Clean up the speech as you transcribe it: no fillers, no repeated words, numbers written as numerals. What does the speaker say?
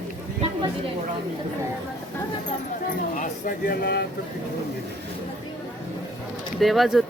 असा गेला तर तिकडून गेला. देवा जो.